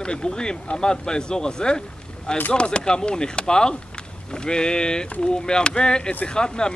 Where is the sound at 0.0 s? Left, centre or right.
Left.